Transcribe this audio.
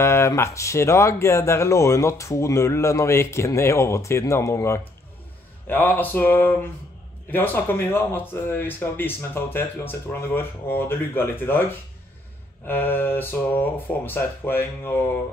Match i dag. Dere lå under 2-0 når vi gikk inn i overtiden i andre omgang. Ja, altså, vi har jo snakka mye da om at vi skal vise mentalitet uansett hvordan det går, og det lugga litt i dag. Så å få med seg ett poeng og